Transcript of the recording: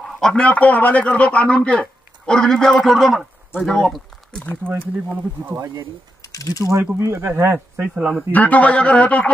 अपने आप को हवाले कर दो कानून के और विनीत भैया को छोड़ दो। भाई देखो वापस। जीतू भाई के लिए बोलो कि जीतू भाई को भी अगर है सही सलामती, जीतू भाई अगर है तो उसको।